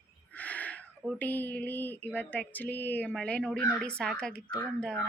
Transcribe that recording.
ಊಟಿಲಿ ಇವತ್ತು ಆ್ಯಕ್ಚುಲಿ ಮಳೆ ನೋಡಿ ನೋಡಿ ಸಾಕಾಗಿತ್ತು. ಒಂದು.